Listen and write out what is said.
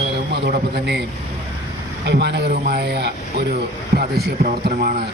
അതോടൊപ്പം തന്നെ അഭിമാനകരവുമായ ഒരു പ്രാദേശിക പ്രവർത്തനമാണ്.